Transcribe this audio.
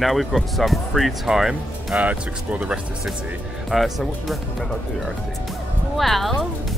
Now we've got some free time to explore the rest of the city. So what do you recommend I do, Arity? Well,